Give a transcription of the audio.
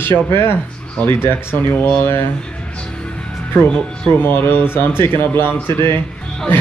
Shop here, all the decks on your wall there. Pro models. I'm taking a blank today.